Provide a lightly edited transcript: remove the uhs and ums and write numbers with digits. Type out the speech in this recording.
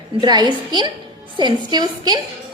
Dry skin, sensitive skin.